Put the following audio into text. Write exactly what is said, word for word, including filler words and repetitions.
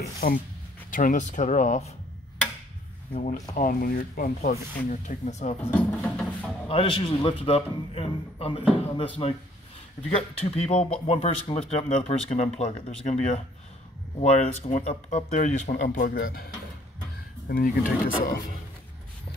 Um, turn this cutter off. You don't want it on when you're unplug it when you're taking this off. I just usually lift it up and, and on, the, on this, and I, if you got two people, one person can lift it up and the other person can unplug it. There's gonna be a wire that's going up, up there. You just wanna unplug that, and then you can take this off.